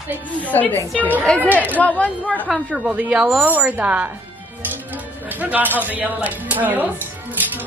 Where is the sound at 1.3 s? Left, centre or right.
Centre.